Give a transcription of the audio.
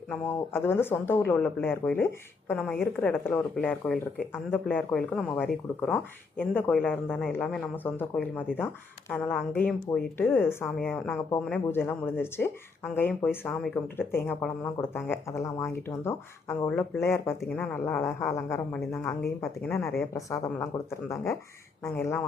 நம்ம அது வந்து சொந்த ஊரில் உள்ள பிள்ளையார் கோயில். இப்போ நம்ம இருக்கிற இடத்துல ஒரு பிள்ளையார் கோயில் இருக்குது. அந்த பிள்ளையார் கோயிலுக்கும் நம்ம வரி கொடுக்குறோம். எந்த கோயிலாக இருந்தாலும் எல்லாமே நம்ம சொந்த கோயில் மாதிரி தான். அதனால் அங்கேயும் போயிட்டு சாமியை நாங்கள் போகும்போதே பூஜைலாம் முடிஞ்சிருச்சு. அங்கேயும் போய் சாமி கும்பிட்டுட்டு தேங்காய் பழம்லாம் கொடுத்தாங்க. அதெல்லாம் வாங்கிட்டு வந்தோம். அங்கே உள்ள பிள்ளையார் பார்த்திங்கன்னா நல்லா அழகாக அலங்காரம் பண்ணியிருந்தாங்க. அங்கேயும் பார்த்திங்கன்னா நிறைய பிரசாதம்லாம் கொடுத்துருந்தாங்க. நாங்கள் எல்லாம்.